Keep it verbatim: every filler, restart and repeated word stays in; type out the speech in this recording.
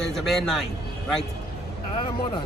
Sɛ bɛyɛ nine, right? Uh, more than.